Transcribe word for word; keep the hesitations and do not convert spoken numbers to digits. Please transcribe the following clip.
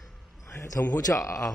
Hệ thống hỗ trợ.